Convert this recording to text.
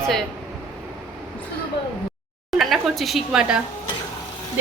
রান্না করছি শিকমাটা।